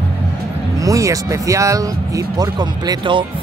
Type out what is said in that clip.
Muy especial y por completo.